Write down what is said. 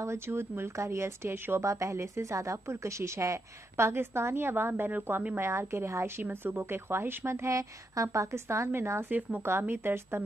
बावजूद मुल्क का रियल एस्टेट शोबा पहले से ज़्यादा पुरकशिश है। पाकिस्तानी अवाम बैनुल अक़वामी मयार के रिहायशी मनसूबों के ख्वाहिशमंद हैं। हम पाकिस्तान में न सिर्फ मुकामी तर्ज।